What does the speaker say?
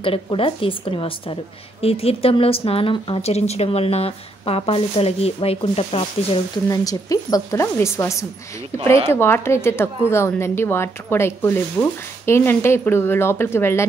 ఇక్కడికి కూడా తీసుకుని వస్తారు. ఈ తీర్థంలో స్నానం ఆచరించడం వలన పాపాలు తొలగి వైకుంఠ ప్రాప్తి జరుగుతుందని చెప్పి భక్తుల విశ్వాసం. ఇప్పుడైతే వాటర్ అయితే తక్కువగా ఉందండి, వాటర్ కూడా ఎక్కువ లేవు. ఏంటంటే ఇప్పుడు లోపలికి వెళ్ళడానికి.